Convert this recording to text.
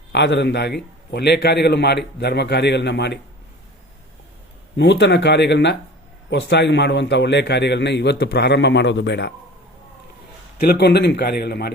ಆದ್ದರಿಂದಾಗಿ ಒಳ್ಳೆಯ ಕಾರ್ಯಗಳು ಮಾಡಿ, ಧರ್ಮ ಕಾರ್ಯಗಳನ್ನ ಮಾಡಿ, ನೂತನ ಕಾರ್ಯಗಳನ್ನ ಹೊಸದಾಗಿ ಮಾಡುವಂಥ ಒಳ್ಳೆಯ ಕಾರ್ಯಗಳನ್ನ ಇವತ್ತು ಪ್ರಾರಂಭ ಮಾಡೋದು ಬೇಡ. ತಿಳ್ಕೊಂಡು ನಿಮ್ಮ ಕಾರ್ಯಗಳನ್ನ ಮಾಡಿ.